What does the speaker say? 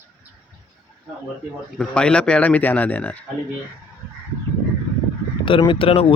पहिला पेढा मी त्यांना देणार. तर मित्रांनो.